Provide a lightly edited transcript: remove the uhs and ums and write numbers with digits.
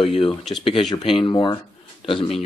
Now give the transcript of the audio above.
You just because you're paying more doesn't mean